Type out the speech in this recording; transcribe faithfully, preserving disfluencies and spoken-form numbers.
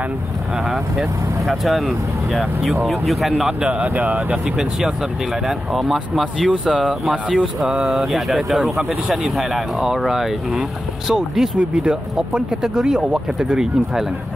Uh-huh. Test pattern. Yeah, you, Oh. you you cannot the the the sequential, something like that. Or must must use uh, must use uh, H pattern. Yeah, the, the Rule competition in Thailand. All right. Mhm. So this will be the open category or what category in Thailand?